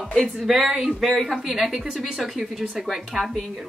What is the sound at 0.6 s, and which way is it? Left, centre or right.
Speech, centre.